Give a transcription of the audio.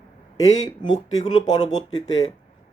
এই মুক্তিগুলো পরবর্তীতে